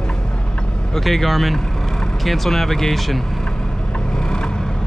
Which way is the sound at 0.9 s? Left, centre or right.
Centre.